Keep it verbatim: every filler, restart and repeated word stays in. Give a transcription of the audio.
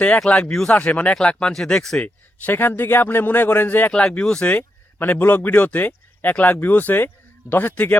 এক লাখ ভিউজ আসে, মানে এক লাখ মানুষে দেখছে, সেখান থেকে আপনি মনে করেন যে এক লাখ ভিউসে, মানে ব্লগ ভিডিওতে এক লাখ ভিউসে দশের থেকে।